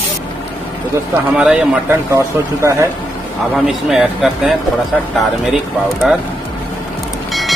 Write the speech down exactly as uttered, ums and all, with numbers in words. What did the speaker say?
तो दोस्तों हमारा ये मटन टॉस हो चुका है। अब हम इसमें ऐड करते हैं थोड़ा सा टर्मेरिक पाउडर।